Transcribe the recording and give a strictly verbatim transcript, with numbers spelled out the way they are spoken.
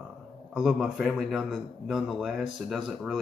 I love my family none nonetheless. It doesn't really